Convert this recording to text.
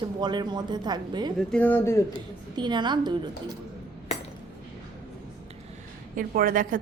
বলের মধ্যে থাকবে। এটা 3 আনা 2 রতি। 3 আনা 2 রতি। এরপরে দেখা।